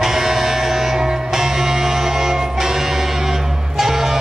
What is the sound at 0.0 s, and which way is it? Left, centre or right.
Music, centre.